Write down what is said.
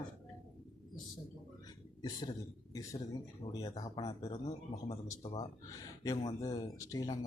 இஸ்ருதீன். இவருடைய தகப்பனார் பேர் வந்து முகமது முஸ்தபா. இவங்க வந்து ஸ்ரீலங்கா.